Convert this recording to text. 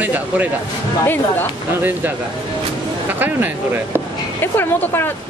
これが。レンズが？レンズが。高いよね、これ。え、これ元から。